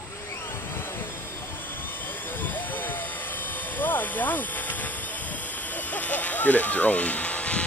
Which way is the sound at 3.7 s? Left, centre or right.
Left.